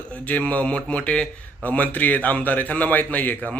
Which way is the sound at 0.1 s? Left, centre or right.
Centre.